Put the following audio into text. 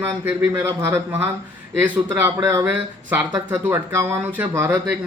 ફિર ભી મેરા ભારત મહાન, એ સૂત્ર આપણે હવે સાર્થક થતું અટકાવવાનું છે. ભારત એક